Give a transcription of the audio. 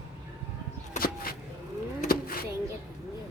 Thank you, thank you.